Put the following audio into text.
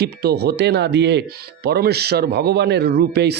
ক্ষিপ্ত হতে না দিয়ে পরমেশ্বর ভগবানের রূপে।